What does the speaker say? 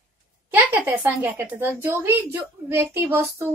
क्या कहते हैं? संज्ञा कहते हैं। तो जो भी जो व्यक्ति, वस्तु।